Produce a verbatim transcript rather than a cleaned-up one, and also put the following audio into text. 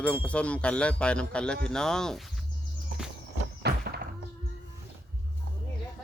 เบิ่งผสมกันเลยไปนำกันเลยพี่น้อง